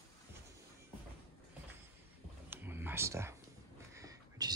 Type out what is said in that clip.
Master, which is